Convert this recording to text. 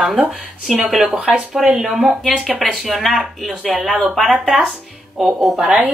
Sino que lo cojáis por el lomo. Tienes que presionar los de al lado para atrás o para el